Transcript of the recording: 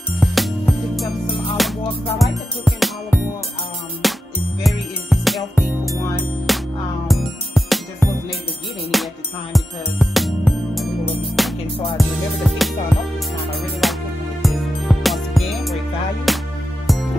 Picked up some olive oil because I like to cook in olive oil. It's healthy for one. Just wasn't able to get any at the time because I really wasn't cooking, so I remembered to pick some up this time. I really like cooking with this. Once again, great value.